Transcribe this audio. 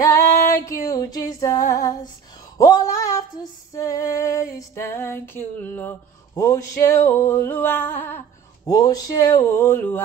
Thank you, Jesus. All I have to say is thank you, Lord. Ó ṣé Olúwa, ó ṣé Olúwa.